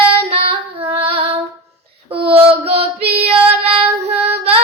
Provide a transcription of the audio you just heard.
না। ও গো প্রিয়।